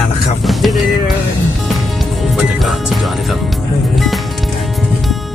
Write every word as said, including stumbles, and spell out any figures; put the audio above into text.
ละครับ บรรยากาศสุดยอดเลยครับ